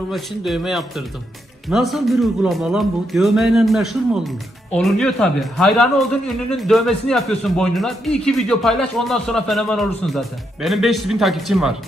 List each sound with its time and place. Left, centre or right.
0.1 s speech: centre